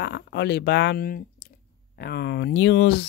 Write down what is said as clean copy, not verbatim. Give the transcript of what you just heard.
All about news.